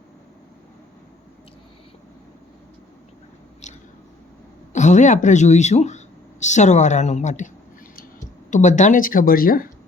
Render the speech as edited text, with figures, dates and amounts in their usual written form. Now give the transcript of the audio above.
હવે આપણે જોઈશું સરવાળાનું માટે. તો બધાને જ ખબર છે.